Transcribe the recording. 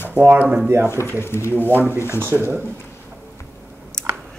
Requirement, the application, do you want to be considered?